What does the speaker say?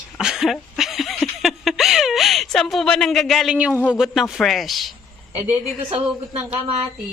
Saan po ba nanggagaling yung hugot na fresh? Eh, di dito sa hugot ng kamatis.